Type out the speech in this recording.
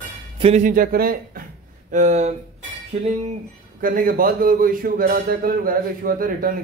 Finishing check करें। Shilling करने के बाद भी अगर कोई इशू वगैरह आता है, कलर वगैरह का इशू आता है, रिटर्न।